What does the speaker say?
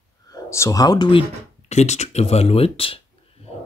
So how do we get to evaluate?